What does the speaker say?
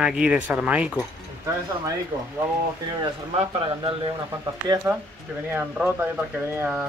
Aquí desarmaico. Está desarmaico. Lo hemos tenido que desarmar para cambiarle unas cuantas piezas que venían rotas y otras que venían